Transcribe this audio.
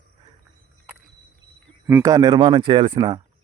ఇంకా నిర్మాణం చేయాల్సిన.